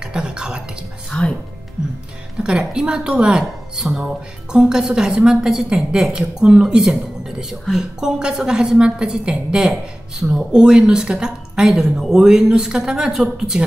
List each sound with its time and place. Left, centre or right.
0.0 s beatboxing: centre
1.1 s speech: centre
2.4 s a woman's voice: centre